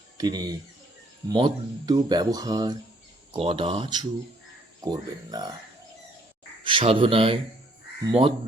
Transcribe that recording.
তিনি মদ্য ব্যবহার কদাচ করবেন না। সাধনায় মদ্য।